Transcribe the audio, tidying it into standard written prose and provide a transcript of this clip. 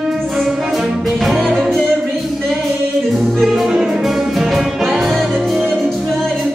They had a very mad affair. When did he try to